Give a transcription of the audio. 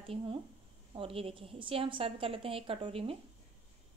हूँ। और ये देखिए, इसे हम सर्व कर लेते हैं एक कटोरी में।